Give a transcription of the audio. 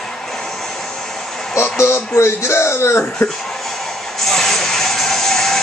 Up the upgrade, get out of there!